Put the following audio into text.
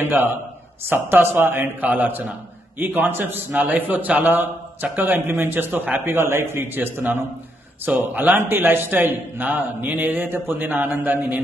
ముఖ్యంగా సప్తాస్వ అండ్ కాలార్చన, ఈ కాన్సెప్ట్స్ నా లైఫ్లో చాలా చక్కగా ఇంప్లిమెంట్ చేస్తూ హ్యాపీగా లైఫ్ లీడ్ చేస్తున్నాను. సో అలాంటి లైఫ్ స్టైల్ నేను ఏదైతే పొందిన ఆనందాన్ని నేను